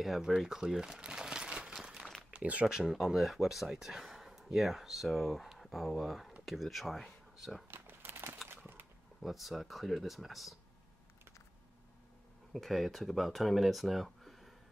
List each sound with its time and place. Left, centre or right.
0.0 s speech: centre
0.4 s crumpling: centre
2.3 s speech: right
2.6 s speech: centre
3.7 s a sound: centre
4.6 s speech: centre
7.7 s crumpling: right
8.5 s a sound: right
9.2 s speech: centre
12.5 s speech: centre